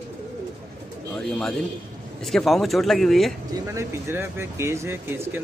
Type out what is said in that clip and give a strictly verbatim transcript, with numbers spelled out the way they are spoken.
और ये मादिन, इसके पाँव में चोट लगी हुई है। जी मैंने पिंजरे पे केज है, केज के।